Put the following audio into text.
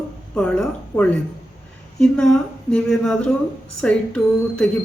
ಭಾಳ ಒಳ್ಳೆಯದು. ಇನ್ನು ನೀವೇನಾದರೂ ಸೈಟು ತೆಗಿ.